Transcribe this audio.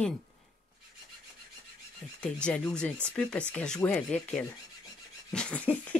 Elle est peut-être jalouse un petit peu parce qu'elle jouait avec elle.